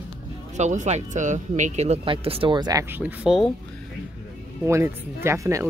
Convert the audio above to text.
So it's like to make it look like the store is actually full when it's definitely